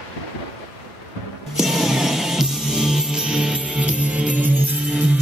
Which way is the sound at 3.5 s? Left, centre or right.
Right.